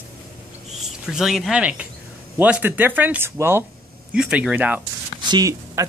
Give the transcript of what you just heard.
Brazilian hammock. What's the difference? Well, you figure it out. See, at